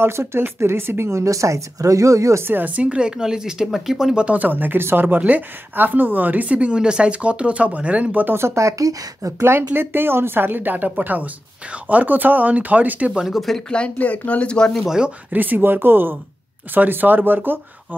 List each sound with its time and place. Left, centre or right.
0.0 s speech: right
2.4 s speech: right; by 4.2 s centre
4.2 s a woman's voice: right
8.4 s speech: right
9.4 s a woman's voice: right
13.2 s speech: centre
13.7 s speech: centre
14.7 s speech: centre
15.3 s speech: right